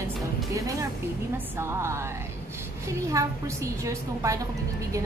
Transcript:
Of giving our baby massage. Actually have procedures kung paano ko binibigyan.